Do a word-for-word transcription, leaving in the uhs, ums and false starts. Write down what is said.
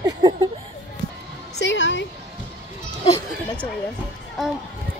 Say hi. That's all, yeah. Um.